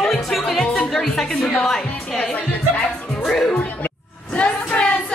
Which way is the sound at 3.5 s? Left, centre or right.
Left.